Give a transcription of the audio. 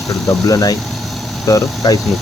जर दबलं नाही तर काहीच नुकसान.